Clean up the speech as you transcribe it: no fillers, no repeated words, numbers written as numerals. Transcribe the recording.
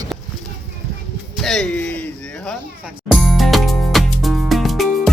এই যে এখন।